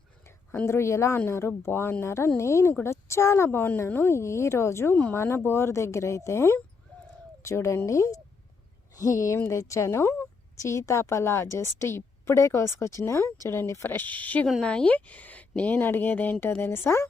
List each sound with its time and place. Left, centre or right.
0.6 s a woman's voice: left
16.6 s speech: left